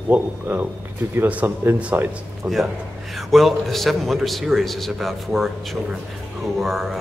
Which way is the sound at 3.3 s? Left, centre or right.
Centre.